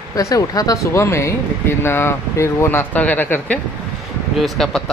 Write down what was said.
वैसे उठा था सुबह में ही, लेकिन फिर वो नाश्ता वगैरह करके जो इसका पत्ता।